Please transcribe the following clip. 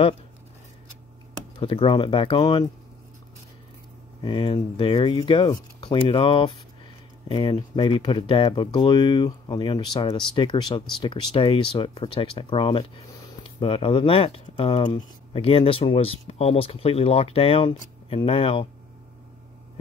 Up, put the grommet back on, and there you go. Clean it off and maybe put a dab of glue on the underside of the sticker so the sticker stays, so it protects that grommet. But other than that, again, this one was almost completely locked down, and now